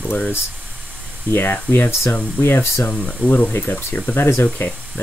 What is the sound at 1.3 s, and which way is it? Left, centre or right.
Speech, left.